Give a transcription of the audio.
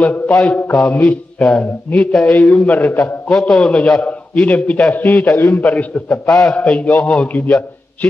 Ole paikkaa missään. Niitä ei ymmärretä kotona ja niiden pitää siitä ympäristöstä päästä johonkin. Ja